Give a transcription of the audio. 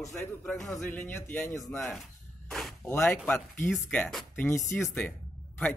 Уж зайдут прогнозы или нет, я не знаю. Лайк, подписка, теннисисты.